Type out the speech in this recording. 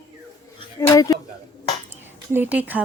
এবার একটু প্লেটে।